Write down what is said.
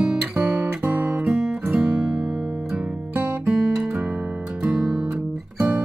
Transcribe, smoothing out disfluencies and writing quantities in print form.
(no speech)